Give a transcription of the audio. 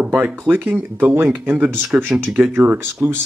By clicking the link in the description to get your exclusive